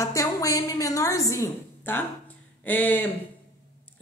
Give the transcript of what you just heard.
Até um M menorzinho, tá?